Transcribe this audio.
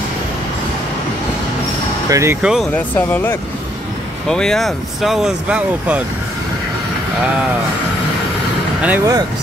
Pretty cool, let's have a look. What we have, Star Wars Battlepod. Wow. And it works.